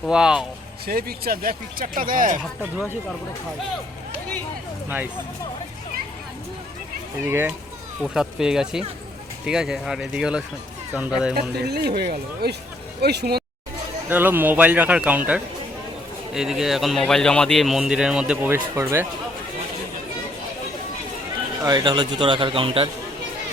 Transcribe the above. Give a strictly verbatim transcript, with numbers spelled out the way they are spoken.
Wow, সেই picture দেখ, পিকচারটা দেখ। হাতটা ধুয়ে আসি, তারপরে খাই। নাইস। এদিকে প্রসাদ পেয়ে গেছি, ঠিক আছে। আর এদিকে হলো চন্দ্রোদয় মন্দির। তুললেই হয়ে গেল। ওই ওই সুমন। এটা হলো মোবাইল রাখার কাউন্টার। এইদিকে এখন মোবাইল জমা দিয়ে মন্দিরের মধ্যে প্রবেশ করবে। আর এটা হলো জুতো রাখার কাউন্টার।